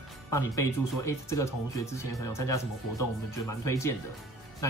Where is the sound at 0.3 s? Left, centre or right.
Centre.